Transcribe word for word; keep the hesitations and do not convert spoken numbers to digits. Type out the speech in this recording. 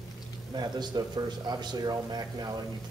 Matt, this is the first, obviously you're all M A C now, and you